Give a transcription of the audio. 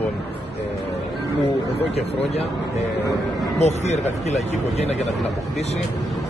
Που εδώ και χρόνια μοχθεί η εργατική λαϊκή οικογένεια για να την αποκτήσει.